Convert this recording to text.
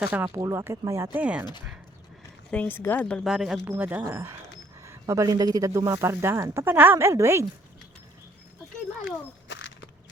Sa 10 akit mayaten. Thanks God, barbaring agbunga da. Mabalin dagiti daduma pardan. Papanam, Eldwayne. Okay, malo.